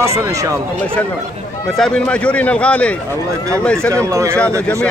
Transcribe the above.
واصل ان شاء الله. الله يسلمك. مثابين ماجورين الغالي. الله يسلمكم ان شاء الله جميعا.